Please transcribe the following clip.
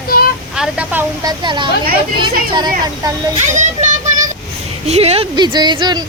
अर्धा पाऊण तास झाला, आम्ही दोघी बिचारा कंटाळलो इथे. भिजून.